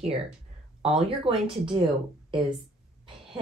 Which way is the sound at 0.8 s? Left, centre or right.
Centre.